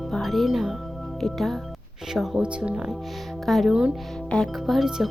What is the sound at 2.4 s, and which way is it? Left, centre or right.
Speech, centre.